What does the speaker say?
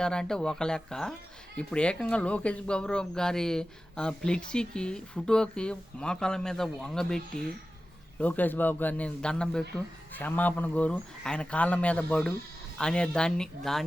అంటే ఒక లెక్క. ఇప్పుడు ఏకంగా లోకేష్ బాబు గారి ఫ్లెక్సీకి ఫోటోకి మోకాళ్ళ మీద వంగబెట్టి లోకేష్ బాబు గారిని దండం పెట్టు, క్షమాపణ కోరు, ఆయన కాళ్ళ మీద పడు అనే దాన్ని.